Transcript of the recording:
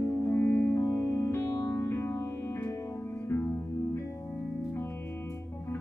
(no speech)